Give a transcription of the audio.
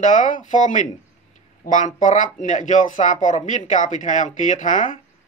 Fomin បានប្រាប់អ្នកយកសារព័ត៌មានកាលពីថ្ងៃអង្គារថា។